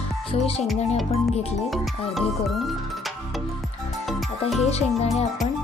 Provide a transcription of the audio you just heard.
सो हे शेंगदाणे आपण घेतले अर्धे करून. आता हे शेंगदाणे आपण